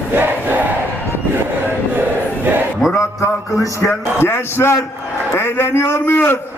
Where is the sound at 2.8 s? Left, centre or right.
Centre.